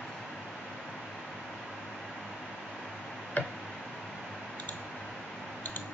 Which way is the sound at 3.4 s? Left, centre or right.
Left.